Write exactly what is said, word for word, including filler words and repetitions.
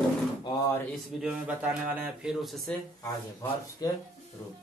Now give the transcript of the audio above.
और इस वीडियो में बताने वाले हैं फिर उससे आगे वर्ब्स के रूप।